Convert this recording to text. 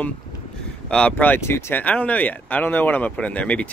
Probably 210. I don't know yet. I don't know what I'm gonna put in there. Maybe